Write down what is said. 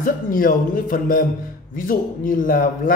Rất nhiều những cái phần mềm, ví dụ như là.